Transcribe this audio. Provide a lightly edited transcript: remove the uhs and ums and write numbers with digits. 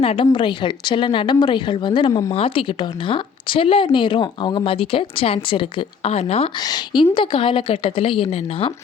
சில நடைமுறைகள் வந்து நம்ம மாற்றிக்கிட்டோன்னா சில நேரம் அவங்க மதிக்க சான்ஸ் இருக்குது. ஆனால் இந்த காலகட்டத்தில் என்னென்னா,